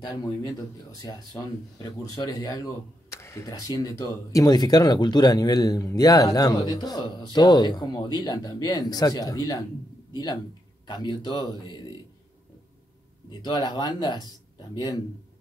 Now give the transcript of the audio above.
Tal movimiento, o sea, son precursores de algo que trasciende todo. Y modificaron la cultura a nivel mundial, ambos. Ah, todo, de todo. O sea, Todo. Es como Dylan también. Exacto. O sea, Dylan cambió todo de todas las bandas también.